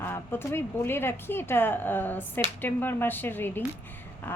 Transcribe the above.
প্রথমেই বলে রাখি, এটা সেপ্টেম্বর মাসের রিডিং।